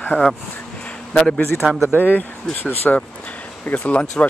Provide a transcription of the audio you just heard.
Not a busy time of the day. This is, I guess, the lunch rush.